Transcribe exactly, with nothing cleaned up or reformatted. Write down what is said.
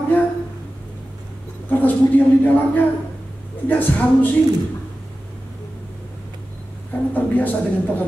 Kertas putih yang di dalamnya tidak sehalus ini. Karena terbiasa dengan pekerjaan.